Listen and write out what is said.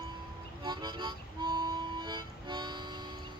(no speech)